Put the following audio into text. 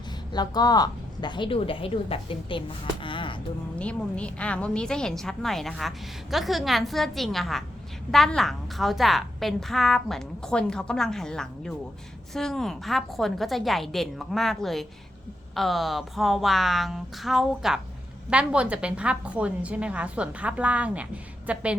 แล้วก็เดี๋ยวให้ดูแบบเต็มๆนะคะ ดูมุมนี้มุมนี้ มุมนี้จะเห็นชัดหน่อยนะคะ ก็คืองานเสื้อจริงอะค่ะ ด้านหลังเขาจะเป็นภาพเหมือนคนเขากำลังหันหลังอยู่ ซึ่งภาพคนก็จะใหญ่เด่นมากๆเลย พอวางเข้ากับด้านบนจะเป็นภาพคนใช่ไหมคะ ส่วนภาพล่างเนี่ยจะเป็น